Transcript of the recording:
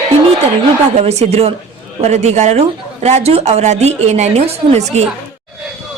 ಇನ್ನಿತರರು ಭಾಗವಹಿಸಿದ್ರು. ವರದಿಗಾರರು Raju Avaradi, A9 news, Hunasagi.